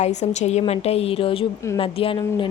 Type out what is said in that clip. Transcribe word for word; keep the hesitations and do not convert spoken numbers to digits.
పాయసం చెయ్యమంటే ఈరోజు మధ్యాహ్నం.